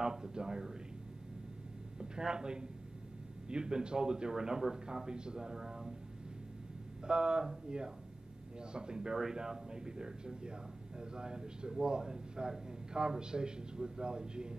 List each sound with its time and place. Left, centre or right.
0.0 s a man's voice: centre
2.0 s a man's voice: centre
7.1 s a man's voice: centre